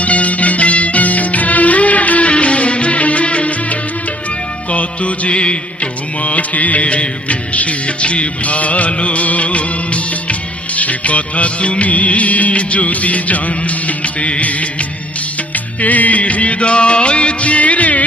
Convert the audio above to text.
কত যে তোমাকে বেসেছি ভালো, সে কথা তুমি যদি জানতে, এই হৃদয় চিরে।